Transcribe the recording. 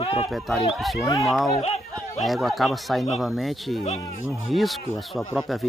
O proprietário com seu animal, a égua acaba saindo novamente em um risco à sua própria vida.